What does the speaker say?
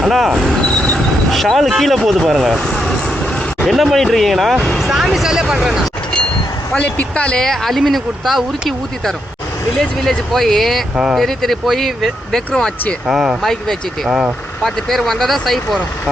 அண்ணா, ஷாலு கீழே போகுது பாருங்க. என்ன பண்ணிட்டு இருக்கீங்கண்ணா? சாமி சிலை பண்றேண்ணா. பழைய பித்தாலே அலுமினியம் கொடுத்தா உருக்கி ஊத்தி தரும். வில்லேஜ் வில்லேஜ் போய் தெரு தெரு போய் வைக்கிறோம் வச்சு மைக் வச்சுட்டு 10 பேர் வந்தாதான் செய்ய போறோம்.